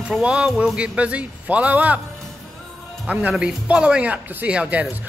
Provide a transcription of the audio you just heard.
For a while, we'll get busy. Follow up. I'm going to be following up to see how Dad is.